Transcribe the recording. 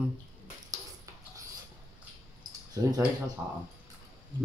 Sới sới só só.